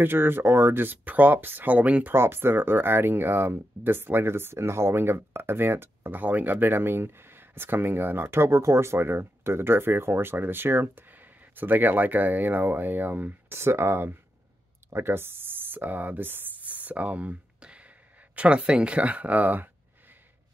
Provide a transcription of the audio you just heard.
Pictures are just props, Halloween props that they're adding this later this in the Halloween event, or the Halloween update. I mean, it's coming in October, of course, later through the Dreadfeed, of course, later this year. So they got like a, you know, a like a this trying to think.